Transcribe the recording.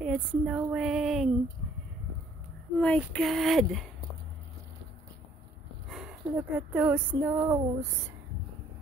It's snowing. My God. Look at those snows.